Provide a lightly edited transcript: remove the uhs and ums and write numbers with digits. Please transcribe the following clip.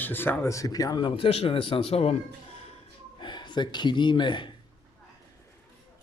Salę sypialną, też renesansową. Te kilimy.